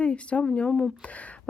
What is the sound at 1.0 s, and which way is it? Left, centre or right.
Speech, left.